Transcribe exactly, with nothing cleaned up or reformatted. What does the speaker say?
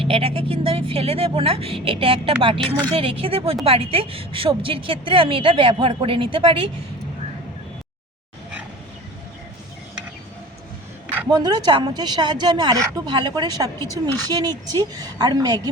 এটাকে কিন্তু আমি ফেলে দেব না, এটা একটা বাটির মধ্যে রেখে দেবো, বাড়িতে সবজির ক্ষেত্রে আমি এটা ব্যবহার করে নিতে পারি। বন্ধুরা, চামচের সাহায্যে আমি আরেকটু ভালো করে সব কিছু মিশিয়ে নিচ্ছি। আর ম্যাগি।